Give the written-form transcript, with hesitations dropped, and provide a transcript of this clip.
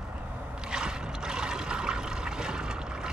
(no speech)